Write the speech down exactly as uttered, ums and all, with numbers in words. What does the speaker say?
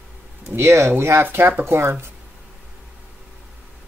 Yeah, we have Capricorn.